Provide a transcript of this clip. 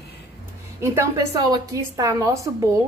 Então, pessoal, aqui está nosso bolo.